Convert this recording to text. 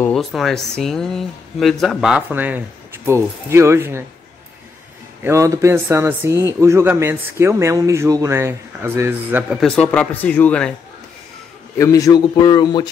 Rosto, mas sim meio desabafo, né? Tipo, de hoje, né? Eu ando pensando assim, os julgamentos que eu mesmo me julgo, né? Às vezes a pessoa própria se julga, né? Eu me julgo por um motivo.